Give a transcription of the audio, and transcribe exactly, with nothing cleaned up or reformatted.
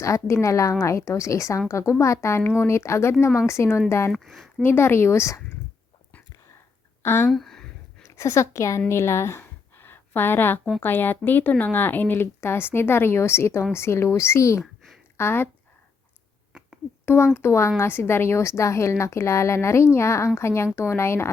At dinala nga ito sa isang kagubatan, ngunit agad namang sinundan ni Darius ang sasakyan nila Farah, kung kaya't dito na nga iniligtas ni Darius itong si Lucy. At tuwang-tuwa nga si Darius dahil nakilala na rin niya ang kanyang tunay na